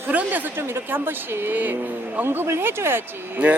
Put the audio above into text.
그런 데서 좀 이렇게 한 번씩 언급을 해줘야지. 네.